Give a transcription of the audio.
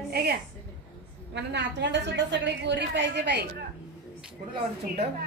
हे घ्या, मला नातवंड सुद्धा सगळी गोरी पाहिजे बाई. कुठं लावायचं चिमटा?